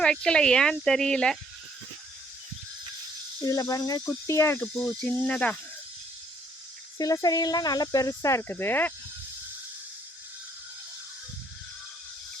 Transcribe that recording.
வைக்கல, ஏன்னு தெரியல. இதில் பாருங்கள், குட்டியாக இருக்குது பூ, சின்னதாக. சில செடியெல்லாம் நல்லா பெருசாக இருக்குது.